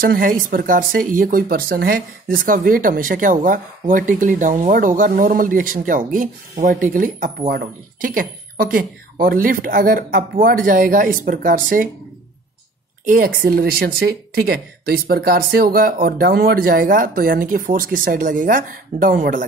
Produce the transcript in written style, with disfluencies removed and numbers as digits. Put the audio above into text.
है इस प्रकार से, ये कोई पर्सन है जिसका वेट हमेशा क्या होगा, वर्टिकली डाउनवर्ड होगा, नॉर्मल रिएक्शन क्या होगी, वर्टिकली अपवर्ड होगी, ठीक है, ओके। और लिफ्ट अगर अपवर्ड जाएगा इस प्रकार से ए एक्सेलरेशन से, ठीक है, तो इस प्रकार से होगा, और डाउनवर्ड जाएगा तो यानी कि फोर्स किस साइड लगेगा, डाउनवर्ड लगेगा।